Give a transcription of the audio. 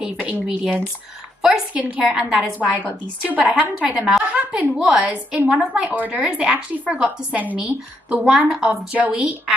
Favorite ingredients for skincare, and that is why I got these two, but I haven't tried them out. What happened was, in one of my orders, they actually forgot to send me the one of Joey.